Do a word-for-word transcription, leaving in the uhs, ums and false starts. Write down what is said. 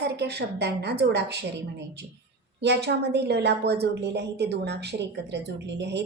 सारख्या शब्दांना जोडाक्षरे म्हणायची. याच्यामध्ये ल ला प जोडलेले आहे, ते दोन अक्षरे एकत्र जोडलेले आहेत.